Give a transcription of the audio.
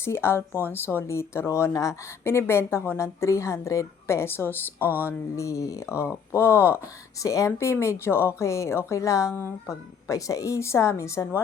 Si Alfonso Litro na binibenta ko ng 300 pesos only. Opo. Si MP medyo okay, okay lang pag paisa-isa, minsan.